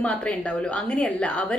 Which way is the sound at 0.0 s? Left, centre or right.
Left.